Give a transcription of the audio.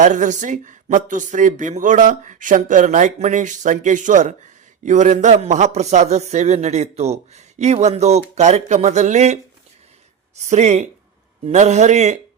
ಕಾರ್ಯದರ್ಶಿ ಮತ್ತು ಶ್ರೀ ಭೀಮಗೌಡ ಶಂಕರ್ ನಾಯ್ಕಮಣಿ ಸಂಕೇಶ್ವರ್ ಇವರಿಂದ ಮಹಾಪ್ರಸಾದ ಸೇವೆ ನಡೆಯಿತು. ಈ ಒಂದು ಕಾರ್ಯಕ್ರಮದಲ್ಲಿ ಶ್ರೀ ನರಹರಿ.